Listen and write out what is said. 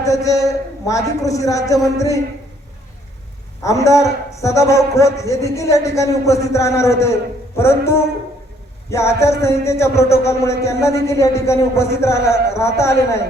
राज्याचे माजी कृषी राज्यमंत्री आमदार सदाभाऊ खोत हे देखील या ठिकाणी उपस्थित राहणार होते, परंतु या आचारसंहितेच्या प्रोटोकॉलमुळे त्यांना देखील या ठिकाणी उपस्थित राहता आले नाही.